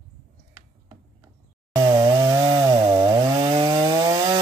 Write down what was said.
(no speech)